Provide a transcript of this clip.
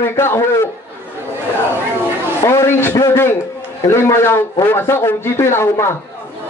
ကဟို Orange Building လိမ္မော်ရောင် ဟိုအဆောက်အအုံကြီး တွေ့လား ဟိုမှာ။